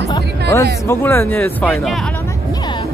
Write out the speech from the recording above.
Ona w ogóle nie jest fajna. Nie, ale ona nie.